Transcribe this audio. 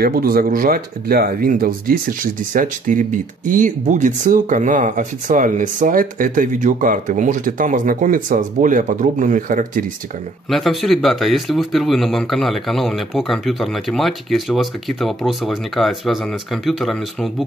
Я буду загружать для Windows 10 64 бит. И будет ссылка на официальный сайт этой видеокарты. Вы можете там ознакомиться с более подробными характеристиками. На этом все, ребята. Если вы впервые на моем канале, канал у меня по компьютерной тематике, если у вас какие-то вопросы возникают, связанные с компьютерами, с ноутбуками,